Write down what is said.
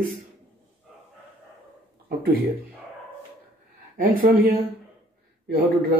Up to here, and from here you have to draw.